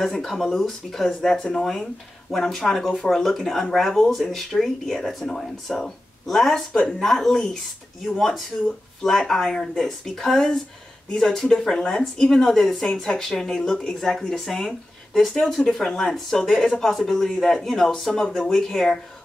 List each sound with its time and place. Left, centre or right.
0.0 s speech: centre
6.7 s speech: centre
7.0 s speech: centre
13.9 s speech: centre